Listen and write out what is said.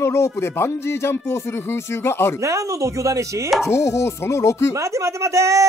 のロープでバンジージャンプをする風習がある。何の度胸試し？情報その6。待て待て待て。